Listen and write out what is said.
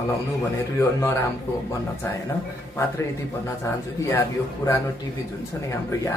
नलाउनु भनेर यो नराम्रो भन्न चाहेन, मात्र यति भन्न चाहन्छु कि यार यो पुरानो टिभी जुन छ नि हाम्रो।